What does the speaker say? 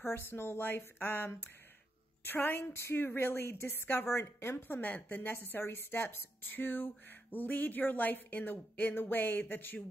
Personal life, trying to really discover and implement the necessary steps to lead your life in the way that you